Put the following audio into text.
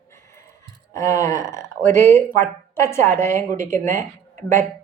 ഒരു പട്ടച്ചാരായം കുടിക്കുന്ന.